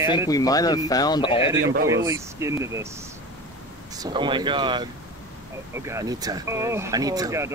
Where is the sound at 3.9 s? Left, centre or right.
Centre.